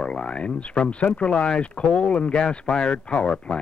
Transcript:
Lines from centralized coal and gas-fired power plants.